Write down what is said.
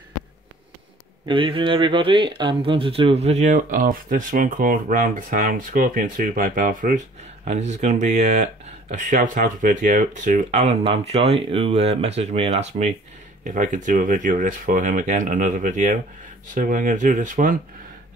Good evening everybody. I'm going to do a video of this one called Round the Town Scorpion 2 by Bellfruit, and this is going to be a shout out video to Alan Mountjoy, who messaged me and asked me if I could do a video of this for him again, another video. So I'm going to do this one.